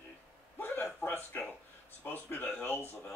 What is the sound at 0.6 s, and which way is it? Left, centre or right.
A man's voice, left.